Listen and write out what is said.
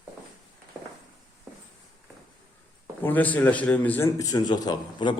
Burada isə yerləşir evimizin üçüncü otağı. Bura.